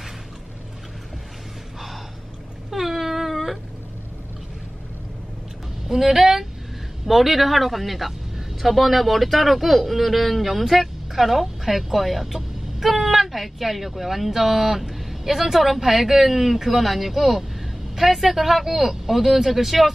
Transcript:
오늘은 머리를 하러 갑니다. 저번에 머리 자르고 오늘은 염색하러 갈 거예요. 조금만 밝게 하려고요. 완전 예전처럼 밝은 그건 아니고 탈색을 하고 어두운 색을 씌워서.